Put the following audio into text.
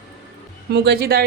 मुगाची डाळ.